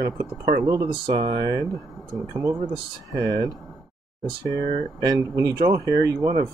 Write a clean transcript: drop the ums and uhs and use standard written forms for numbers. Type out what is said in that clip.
Going to put the part a little to the side. It's going to come over this head, this hair, and when you draw hair, you want to